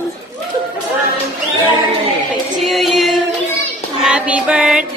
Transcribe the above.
To you. Happy birthday.